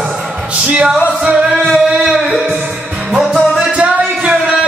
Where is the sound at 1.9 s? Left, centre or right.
Centre.